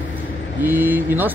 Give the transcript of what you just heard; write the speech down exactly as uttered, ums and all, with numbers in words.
E, e nós